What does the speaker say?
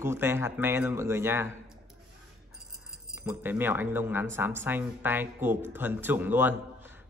Cute hạt me luôn mọi người nha. Một bé mèo anh lông ngắn xám xanh, tai cụp thuần chủng luôn.